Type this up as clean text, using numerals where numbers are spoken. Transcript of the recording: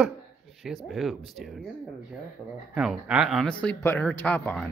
She has boobs, dude. You're going to go to jail for that. No, I honestly put her top on.